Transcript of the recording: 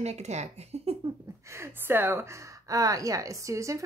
Panic attack. So, yeah, Susan from